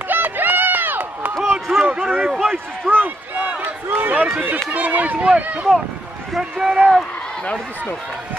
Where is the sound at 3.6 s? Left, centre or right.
Right.